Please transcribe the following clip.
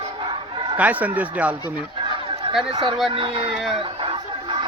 काय संदेश द्याल तुम्ही? काय नाही, सर्वांनी.